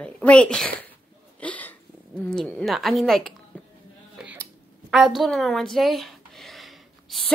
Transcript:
Wait. No, I mean, like, I uploaded on Wednesday. So.